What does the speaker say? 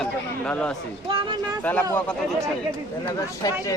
ভালো আছি। তেলাপোয়া কত দিচ্ছেন?